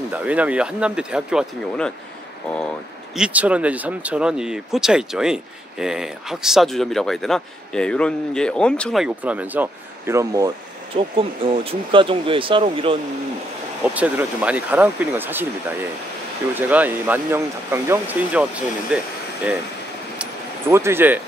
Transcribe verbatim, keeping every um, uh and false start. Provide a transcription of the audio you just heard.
왜냐하면 이 한남대 대학교 같은 경우는 어, 이천 원 내지 삼천 원 이 포차 있죠. 예, 학사주점이라고 해야 되나? 예, 이런 게 엄청나게 오픈하면서 이런 뭐 조금 어, 중가 정도의 사롱 이런 업체들은 좀 많이 가라앉고 있는 건 사실입니다. 예. 그리고 제가 이 만명 닭강정 체인점 앞에 서 있는데, 예, 이것도 이제.